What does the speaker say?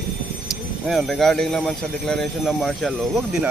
Ngayon, regarding naman sa declaration ng martial law, wag din.